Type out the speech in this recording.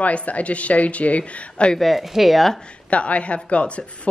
Rice that I just showed you over here that I have got